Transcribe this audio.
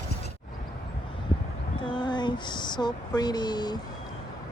Guys, so pretty.